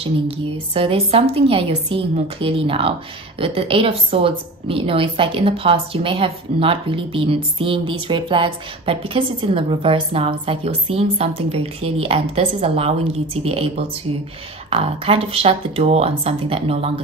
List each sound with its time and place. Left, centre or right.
0.7 s a woman's voice: right